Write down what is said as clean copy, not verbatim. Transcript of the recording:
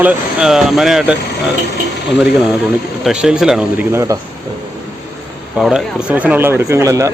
നമ്മൾ അമ്മേനായിട്ട് വന്നിരിക്കുന്നതാണ് തുണി ടെക്സ്റ്റൈൽസിലാണ് വന്നിരിക്കുന്നത് കേട്ടോ. അപ്പോൾ അവിടെ ക്രിസ്മസിനുള്ള ഒരുക്കങ്ങളെല്ലാം.